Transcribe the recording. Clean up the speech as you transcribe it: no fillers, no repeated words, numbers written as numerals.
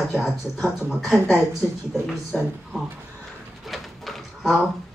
匣子，他怎么看待自己的一生？哈，好。